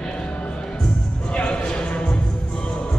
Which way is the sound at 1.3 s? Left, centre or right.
Left.